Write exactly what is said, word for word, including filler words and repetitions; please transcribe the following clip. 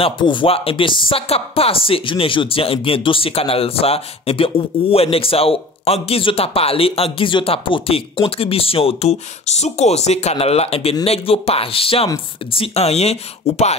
Nan pouvwa, ebyen sa kap pase jounen jodi an, ebyen dosye kanal sa, ebyen ou wè nèg sa yo, an giz yo ta pale, an giz yo ta pote kontribisyon yo tou sou koze kanal la, ebyen nèg yo pa janm di anyen, ou pa.